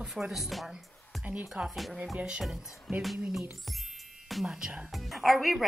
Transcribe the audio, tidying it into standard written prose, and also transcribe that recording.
Before the storm. I need coffee, or maybe I shouldn't. Maybe we need matcha. Are we ready?